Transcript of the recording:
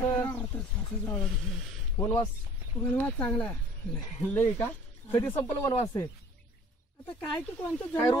वनवास. वनवास चांगला आहे. लय का? कधी संपलं वनवास हे? आता काय की कोणतं काय?